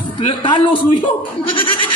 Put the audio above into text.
Talos luyo.